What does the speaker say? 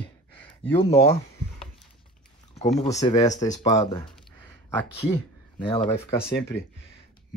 E o nó, como você veste a espada aqui, né, ela vai ficar sempre